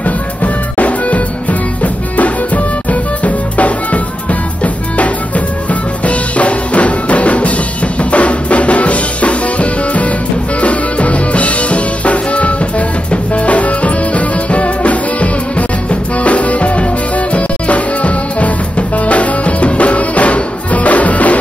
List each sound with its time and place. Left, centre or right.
0.0 s music: left